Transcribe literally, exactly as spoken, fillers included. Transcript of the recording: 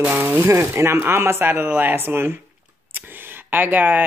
Long, and I'm almost out of the last one. I got.